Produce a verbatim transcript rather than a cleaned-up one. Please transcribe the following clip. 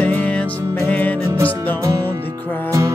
Stands a man in this lonely crowd.